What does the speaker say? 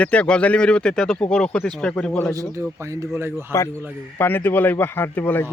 যেতিয়া গজালি মেলিব, তেতিয়াতো পোকৰ ঔষধ স্প্ৰে কৰিব লাগিব। পানী দিব লাগিব, সাৰ দিব লাগিব। পানী দিব লাগিব, সাৰ দিব লাগিব।